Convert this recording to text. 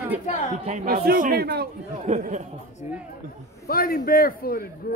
He came out. The shoe came out. Fighting barefooted, bro.